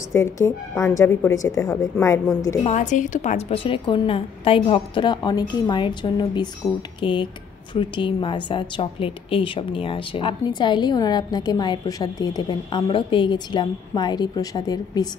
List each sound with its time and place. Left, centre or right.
0.1 s a woman's voice: centre
2.7 s a woman's voice: left